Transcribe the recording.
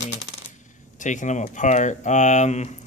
Me taking them apart.